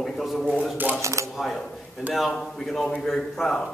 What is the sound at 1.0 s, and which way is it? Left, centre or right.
Speech, right.